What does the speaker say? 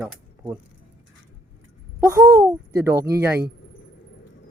น้อง พู้น โอ้โห แต่ดอกใหญ่ๆ